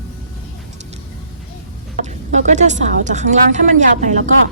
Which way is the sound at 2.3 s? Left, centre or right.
Right.